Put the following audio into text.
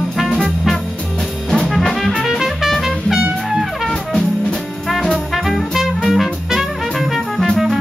(no speech)